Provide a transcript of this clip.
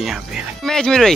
यहाँ पे। मैं अजमेर भाई।